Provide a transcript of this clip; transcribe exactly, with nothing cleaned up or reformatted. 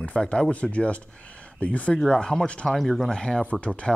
In fact, I would suggest that you figure out how much time you're gonna have for totality.